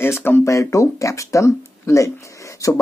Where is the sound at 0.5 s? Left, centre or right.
Left.